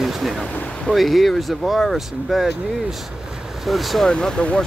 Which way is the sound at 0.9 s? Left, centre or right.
Centre.